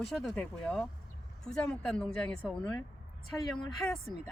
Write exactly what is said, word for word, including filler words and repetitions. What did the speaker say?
오셔도 되고요. 부자목단 농장에서 오늘 촬영을 하였습니다.